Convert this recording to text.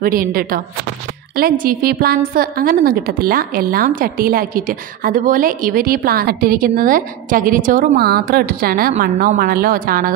ഇവിടെ ഉണ്ട് കേട്ടോ. അല്ല, ജിഫി പ്ലാന്റ്സ് അങ്ങനൊന്നും കിട്ടത്തില്ല, എല്ലാം ചട്ടിയിലാക്കിയിട്ട്. അതുപോലെ ഇവർ ഈ പ്ലാൻ നട്ടിരിക്കുന്നത് ചകിരിച്ചോറ് മാത്രം ഇട്ടിട്ടാണ്. മണ്ണോ മണലോ ചാണകം.